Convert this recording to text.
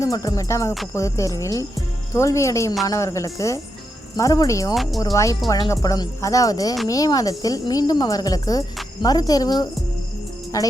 மற்றும் 8ஆம் வகுப்பு பொதுத் தேர்வில் தோல்வியடையும் மாணவர்களுக்கு மறுபடியும் ஒரு வாய்ப்பு வழங்கப்படும். அதாவது மே மாதத்தில் மீண்டும் அவர்களுக்கு மறுதேர்வு.